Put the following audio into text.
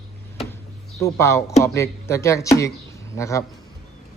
ตู้เปล่าขอบเหล็กตะแกรงฉีกนะครับ